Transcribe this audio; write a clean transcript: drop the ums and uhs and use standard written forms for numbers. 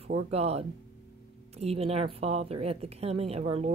Before God, even our Father, at the coming of our Lord.